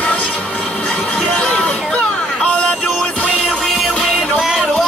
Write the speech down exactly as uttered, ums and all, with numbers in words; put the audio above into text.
Yeah. All I do is win, win, win, no matter.